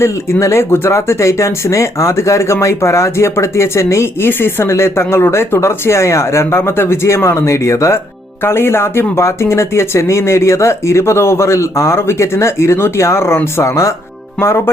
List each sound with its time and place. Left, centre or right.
0.0 s speech: left
14.3 s speech: left